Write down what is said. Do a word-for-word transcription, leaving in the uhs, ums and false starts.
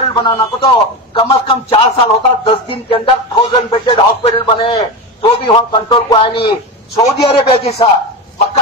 बनाना को तो कम से कम चार साल होता, दस दिन के अंदर thousand bedded hospital बने तो भी वहां कंट्रोल को आया नहीं। सऊदी अरेबिया जैसा। मक्का।